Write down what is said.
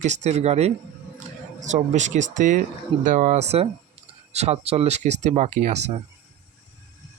কিস্তির গাড়ি, 24 কিস্তি দেওয়া আছে, 47 কিস্তি বাকি আছে।